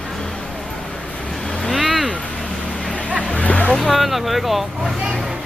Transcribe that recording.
嗯，好香啊！佢呢個。